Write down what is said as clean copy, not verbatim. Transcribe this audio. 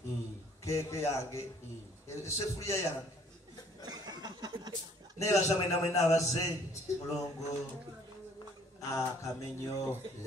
Keeke yange, esefuliya yange. Nebaza mwena mwena abazze, Mulongo Akamenyo.